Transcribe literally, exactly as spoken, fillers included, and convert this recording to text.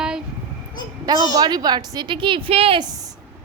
দেখো body parts. এটা কি? ফেস।